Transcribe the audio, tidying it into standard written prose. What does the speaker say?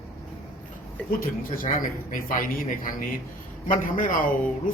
พูดถึงชัยชนะในไฟต์นี้ในครั้งนี้ มันทำให้เรารู้